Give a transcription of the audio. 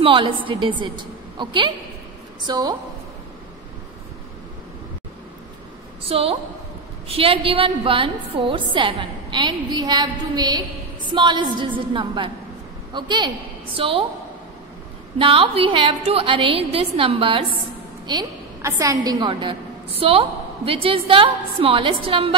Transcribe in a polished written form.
Smallest digit. Okay, so here given 1, 4, 7 and we have to make smallest digit number. Okay, so now we have to arrange these numbers in ascending order. So which is the smallest number?